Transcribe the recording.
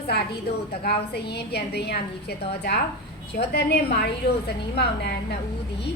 ဇာတိသို့ သန်းခေါင်စာရင်းပြန်သွင်းရမည်ဖြစ်သောကြောင့် ယောသပ်နှင့်မာရိတို့ဇနီးမောင်နှံနှစ်ဦးသည်။